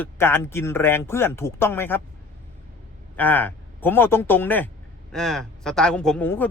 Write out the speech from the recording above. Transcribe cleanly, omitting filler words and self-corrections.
การกินแรงเพื่อนถูกต้องไหมครับ ผมเอาตรงๆเนี่ย สไตล์ของผมผมก็